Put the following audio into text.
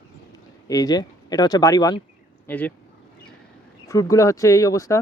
এই যে এটা হচ্ছে বারি ওয়ান। এই যে ফ্রুটগুলো হচ্ছে এই অবস্থা।